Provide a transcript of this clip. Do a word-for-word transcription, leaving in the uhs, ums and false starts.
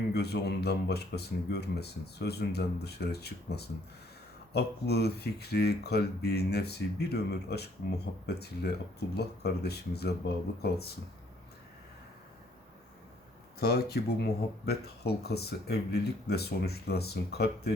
Gözü ondan başkasını görmesin, sözünden dışarı çıkmasın. Aklı, fikri, kalbi, nefsi bir ömür aşk muhabbet ile Abdullah kardeşimize bağlı kalsın. Ta ki bu muhabbet halkası evlilikle sonuçlansın. Kalpte.